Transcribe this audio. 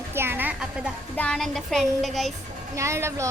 ഒക്കെയാണ്. അപ്പോൾ ഇതാണ് എന്റെ ഫ്രണ്ട് ഗൈസ്. ഞാനിവിടെ.